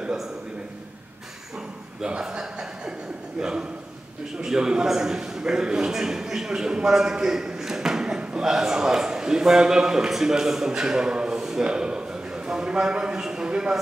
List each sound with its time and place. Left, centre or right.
2.0 s a man's voice: centre